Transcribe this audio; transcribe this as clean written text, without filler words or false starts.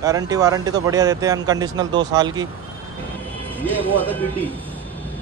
Guarantee warranty तो बढ़िया देते हैं, अनकंडीशनल 2 साल की। ये वो आता बीटी।